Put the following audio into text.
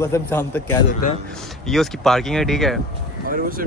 बस हम शाम तक कैद होते हैं। ये उसकी पार्किंग है, ठीक है। और वो।